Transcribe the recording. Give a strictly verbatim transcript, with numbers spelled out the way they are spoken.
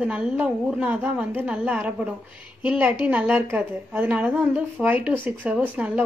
நல்லா ஊறினா தான் வந்து நல்லா அரைப்படும், இல்லாட்டி நல்லா இருக்காது. அதனால தான் வந்து five to six hours நல்லா.